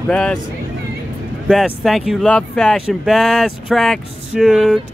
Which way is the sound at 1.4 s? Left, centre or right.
Centre.